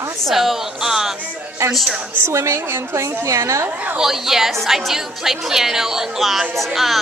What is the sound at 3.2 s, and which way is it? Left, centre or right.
Speech, right.